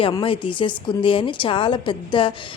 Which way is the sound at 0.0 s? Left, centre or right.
Left.